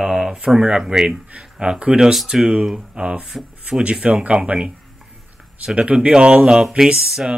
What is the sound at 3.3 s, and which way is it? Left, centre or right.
Speech, centre.